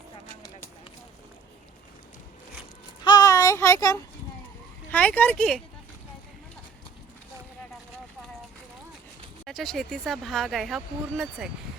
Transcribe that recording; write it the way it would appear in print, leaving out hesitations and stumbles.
हाय हाय कर, हाय कर की. त्याच्या शेतीचा भाग आहे हा पूर्णच आहे.